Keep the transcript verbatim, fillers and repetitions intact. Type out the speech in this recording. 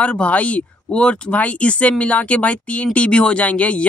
भाई वो भाई इससे मिला के भाई तीन टीबी हो जाएंगे।